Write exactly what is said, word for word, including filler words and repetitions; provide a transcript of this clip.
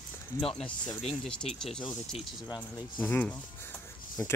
Not necessarily English teachers, all the teachers around the Leaside Mm-hmm. as well. Okay.